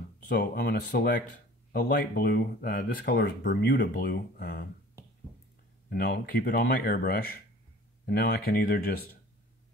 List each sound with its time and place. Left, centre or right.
0.3 s speech: left
5.9 s speech: left